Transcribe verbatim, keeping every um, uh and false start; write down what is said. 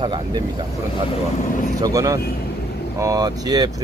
안 됩니다. 불은 다 들어와서. 그래서 저거는 어, 뒤에.